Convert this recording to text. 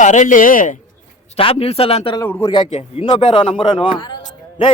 ಅರಳ್ಳಿ stop ನಿಲ್ಸಲ್ಲ ಅಂತಾರಲ್ಲ ಹುಡುಗರಿಗೆ ಯಾಕೆ? ಇನ್ನೊಬ್ಬ ಯಾರೋ ನಮ್ಮೂರನು ಲೇ.